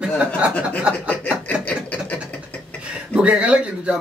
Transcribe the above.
Ndũkekale kĩndũ kya